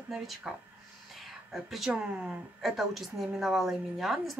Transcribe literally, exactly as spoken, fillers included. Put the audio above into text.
Новичка. Причем эта участь не миновала и меня, несмотря